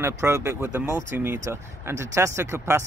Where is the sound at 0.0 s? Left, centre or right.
Right.